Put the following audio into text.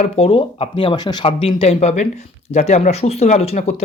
পরও আপনি আমার সঙ্গে 7 দিন টাইম পাবেন, যাতে আমরা সুস্থভাবে আলোচনা করতে।